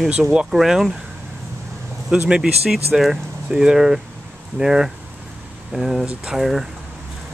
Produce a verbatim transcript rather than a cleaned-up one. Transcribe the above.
Here's a walk around. Those may be seats there. See there and there. And there's a tire.